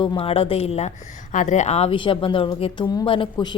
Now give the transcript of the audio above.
ಮಾಡೋದೇ ಇಲ್ಲ. ಆದರೆ ಆ ವಿಷಯ ಬಂದವಳಿಗೆ ತುಂಬಾ ಖುಷಿ.